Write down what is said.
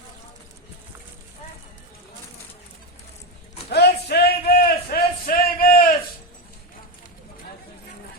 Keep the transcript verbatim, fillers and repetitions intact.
Her şey beş, her şey beş.